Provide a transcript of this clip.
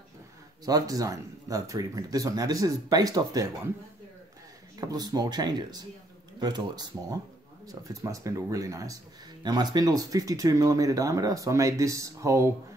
So I've designed, 3D printed this one. Now this is based off their one. A couple of small changes. First of all, it's smaller, so it fits my spindle really nice. Now my spindle's 52 millimeter diameter, so I made this hole